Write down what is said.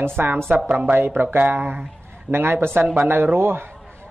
38ប្រការនឹងហើយ។ ប្រសិនបើនៅរស់